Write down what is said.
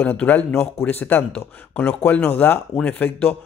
Natural no oscurece tanto, con lo cual nos da un efecto.